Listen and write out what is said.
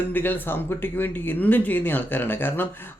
ബന്ധുക്കൾ സാംകുട്ടിക്ക് വേണ്ടി എന്തും ചെയ്യുന്ന ആൾക്കാരാണ്. കാരണം